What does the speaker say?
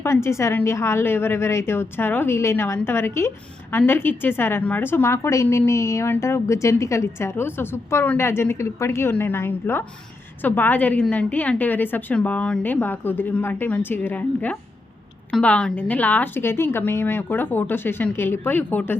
పనిచేశారండి. హాల్లో ఎవరెవరైతే వచ్చారో వీలైనంతవరకు అందరికీ ఇచ్చేసారనమాట. సో మాకు కూడా ఇన్ని ఏమంటారు జంతికలు ఇచ్చారు. సో సూపర్ ఉండే ఆ జంతికలు ఇప్పటికీ ఉన్నాయి నా ఇంట్లో. సో బాగా జరిగిందంటే, అంటే రిసెప్షన్ బాగుండే, బాగా కుదిరి అంటే మంచిగా గ్రాండ్గా బాగుండింది. లాస్ట్కి అయితే ఇంకా మేమే కూడా ఫోటో సెషన్కి వెళ్ళిపోయి ఫోటోస్.